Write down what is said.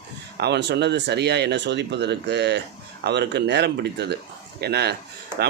அவன் சொன்னது சரியா என சோதிப்பதற்கு அவருக்கு நேரம் பிடித்தது. என.